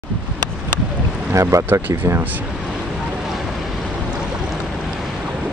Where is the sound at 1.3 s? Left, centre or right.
Right.